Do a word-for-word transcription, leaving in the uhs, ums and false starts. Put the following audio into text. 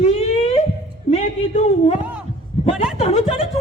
મેં કીધું વો ભલે ધણું ચડે.